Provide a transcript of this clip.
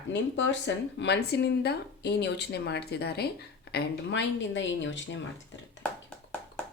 ನಿಮ್ಮ ಪರ್ಸನ್ ಮನಸ್ಸಿನಿಂದ ಏನು ಯೋಚನೆ ಮಾಡ್ತಿದ್ದಾರೆ ಆ್ಯಂಡ್ ಮೈಂಡಿಂದ ಏನು ಯೋಚನೆ ಮಾಡ್ತಿದ್ದಾರೆ? Thank you.